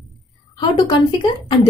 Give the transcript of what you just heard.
How to configure and